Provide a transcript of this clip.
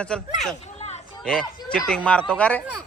चल चल. ए, चिटिंग मारतो का रे?